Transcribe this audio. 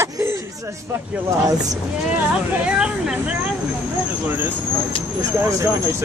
She says, fuck your laws. Yeah, okay, I remember. It is what it is. This guy was on my